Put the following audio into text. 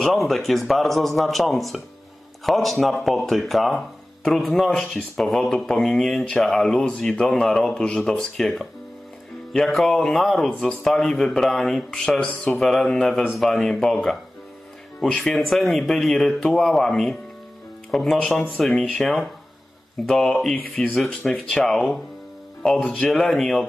Porządek jest bardzo znaczący, choć napotyka trudności z powodu pominięcia aluzji do narodu żydowskiego. Jako naród zostali wybrani przez suwerenne wezwanie Boga. Uświęceni byli rytuałami odnoszącymi się do ich fizycznych ciał, oddzieleni od